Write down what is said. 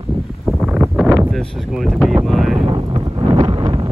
This is going to be my